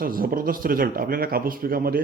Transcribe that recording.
जबरदस्त रिझल्ट आपल्याला कापूस पिकामध्ये.